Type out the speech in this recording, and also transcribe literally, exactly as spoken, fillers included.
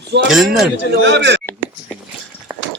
Gelinler mi?